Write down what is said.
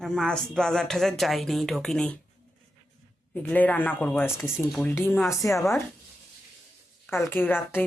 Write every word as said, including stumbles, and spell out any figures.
আর মাছ বাজার টাজার যাই নেই, ঢুকি নেই। এগুলোই রান্না করবো আজকে সিম্পল। ডিম আছে আবার, কালকে রাত্রে।